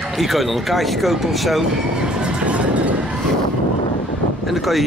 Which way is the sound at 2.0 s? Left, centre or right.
Right.